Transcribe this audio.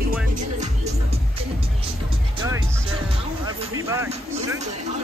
Guys, I will be back soon.